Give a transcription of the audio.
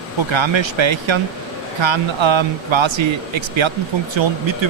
Programme speichern, kann quasi Expertenfunktion mit